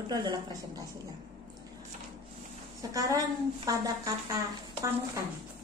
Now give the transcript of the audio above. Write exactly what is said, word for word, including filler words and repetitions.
Itu adalah presentasi ya. Sekarang pada kata panutan.